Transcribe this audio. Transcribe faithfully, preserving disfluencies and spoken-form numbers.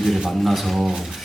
들을 만나서.